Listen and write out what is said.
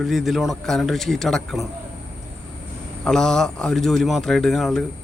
രീതിയിൽ ഉണക്കാനായിട്ട് ഷീറ്റ് അടക്കണം. ആൾ ആ ഒരു ജോലി മാത്രമായിട്ട് ആൾ.